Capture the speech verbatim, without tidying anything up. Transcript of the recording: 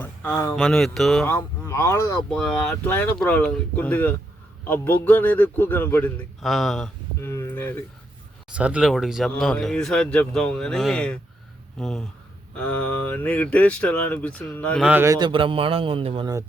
ఆ, మన్విత్. ఆ, మామూలుగా బ- అట్లా అయినా ప్రాబ్లం, కొద్దిగా ఆ బొగ్గు అనేది ఎక్కువ కనపడింది. ఆ, ఉమ్, అది. సర్లే, వాడికి చెప్దాంలే. ఈసారి చెప్దాం కానీ. ఉమ్. ఆ, నీకు టేస్ట్ ఎలా అనిపించింది? నాకు నాకైతే బ్రహ్మాండంగా ఉంది మన్విత్.